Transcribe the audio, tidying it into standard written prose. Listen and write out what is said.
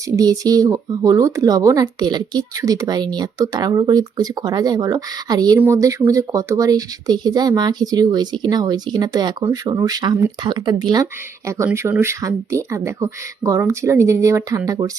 দিয়েছি হলুদ, লবণ আর তেল, আর কিচ্ছু দিতে পারিনি। এত তাড়াহুড়ো করে কিছু করা যায় বলো? আর এর মধ্যে সোনু যে কতবার এসে দেখে যায় মা খিচুড়ি হয়েছে কিনা হয়েছে কিনা। তো এখন সোনুর সামনে থালাটা দিলাম, এখন সোনুর শান্তি। আর দেখো গরম ছিল, নিজে নিজে এবার ঠান্ডা করছে।